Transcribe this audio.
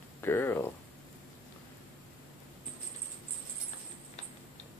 Girl.